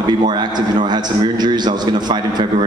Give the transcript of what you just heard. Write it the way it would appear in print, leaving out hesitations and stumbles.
Be more active. You know, I had some injuries. I was going to fight in February.